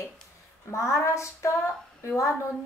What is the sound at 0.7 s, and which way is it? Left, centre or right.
A woman's voice, left.